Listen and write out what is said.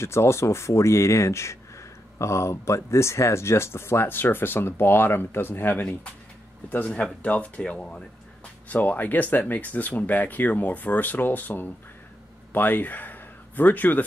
It's also a 48 inch, but this has just the flat surface on the bottom. It doesn't have a dovetail on it. So I guess that makes this one back here more versatile. So by virtue of the